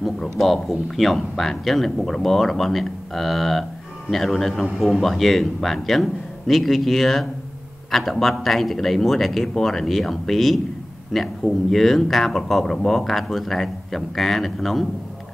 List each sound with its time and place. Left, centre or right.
0.0 s speech: centre